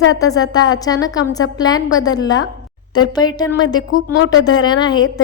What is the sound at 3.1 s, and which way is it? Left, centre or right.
Speech, centre.